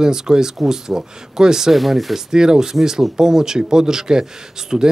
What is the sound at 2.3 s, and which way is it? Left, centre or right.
Speech, centre.